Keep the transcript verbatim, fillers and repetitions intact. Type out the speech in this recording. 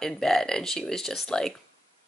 in bed, and she was just like,